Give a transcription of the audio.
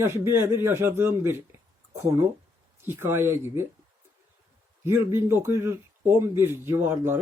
Birebir yaşadığım bir konu, hikaye gibi. Yıl 1911 civarları.